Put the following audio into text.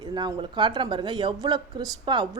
நான் உங்களுக்கு காட்டுறேன் பாருங்கள், எவ்வளோ கிறிஸ்பாக அவ்வளோ.